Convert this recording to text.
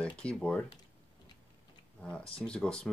The keyboard seems to go smooth.